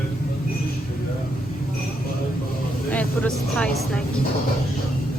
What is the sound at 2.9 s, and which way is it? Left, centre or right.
Speech, centre.